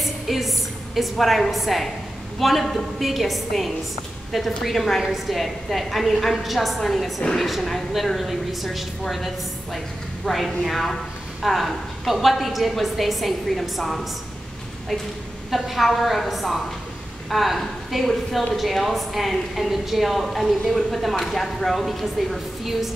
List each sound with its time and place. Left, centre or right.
0.0 s a woman's voice: centre
15.5 s a woman's voice: centre